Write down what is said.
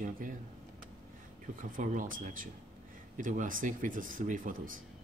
Again to confirm our selection. It will sync with the three photos.